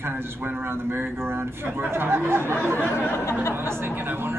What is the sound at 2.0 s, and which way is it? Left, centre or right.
Speech, right.